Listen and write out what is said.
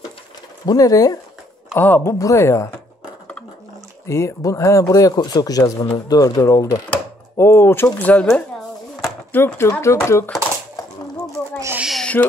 Bu nereye? Aa, bu buraya. İyi. Buraya sokacağız bunu. Dur dur, oldu. Oo, çok güzel be. Tuk tuk tuk tuk. Bu buraya. Şu.